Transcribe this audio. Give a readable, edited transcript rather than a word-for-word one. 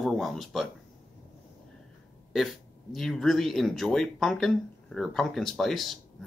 Overwhelms, but if you really enjoy pumpkin or pumpkin spice,